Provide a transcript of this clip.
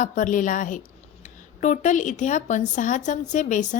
वापरलेला आहे. टोटल इथे आपण 6 चमचे बेसन.